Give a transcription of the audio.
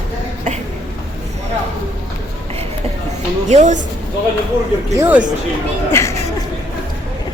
Use. Use.